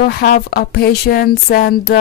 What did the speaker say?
Have a patience and